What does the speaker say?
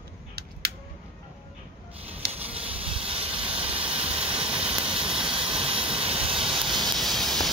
(no speech)